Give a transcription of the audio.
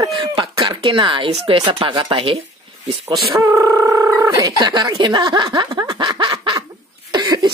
पकड़ के ना इसको ऐसा पकाता है, इसको ऐसा करके ना।